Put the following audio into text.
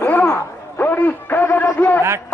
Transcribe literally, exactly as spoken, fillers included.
जोड़ी।